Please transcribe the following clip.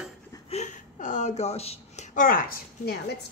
Oh gosh. All right, now let's